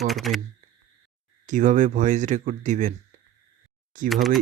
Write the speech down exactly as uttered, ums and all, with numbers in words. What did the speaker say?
করবেন, কিভাবে voice record দিবেন, কিভাবে।